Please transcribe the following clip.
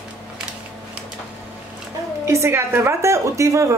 И сега тавата отива в